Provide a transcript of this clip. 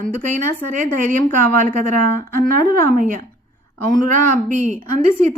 అందుకైనా సరే ధైర్యం కావాలి కదరా అన్నాడు రామయ్య. అవునురా అబ్బి అంది సీత.